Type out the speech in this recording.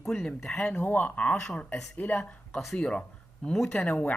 كل امتحان هو 10 أسئلة قصيرة متنوعة.